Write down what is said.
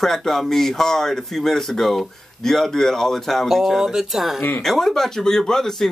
Cracked on me hard a few minutes ago. Do y'all do that all the time with each other? All the time. And what about your brother? Seems